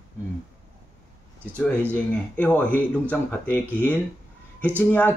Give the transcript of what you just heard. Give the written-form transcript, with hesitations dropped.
Chuchu ahi jenge. Eiho hi lungchang phate kihin. Hiche nia.